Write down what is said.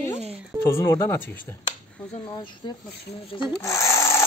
Tozunu oradan atıyor işte. O zaman şurada yapma. Şunu rezil etme.